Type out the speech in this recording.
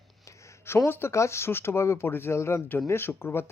সমস্ত কাজ সুষ্ঠুভাবে পরিচালনার জন্য শুক্রবার।